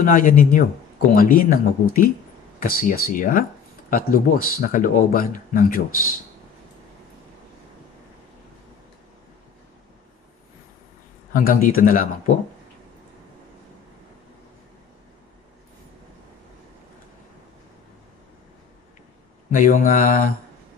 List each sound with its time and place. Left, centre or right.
0.0 s speech: left
11.3 s speech: left
19.5 s speech: left